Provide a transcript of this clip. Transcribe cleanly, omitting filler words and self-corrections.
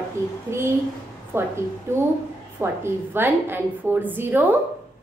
43, 42, 41 and 40.